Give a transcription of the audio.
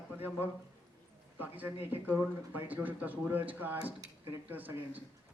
मध्ये मग बाकीच्यांनी एक एक करून बाईट्स घेऊ शकता, सूरज, कास्ट, डिरेक्टर, सगळ्यांचे.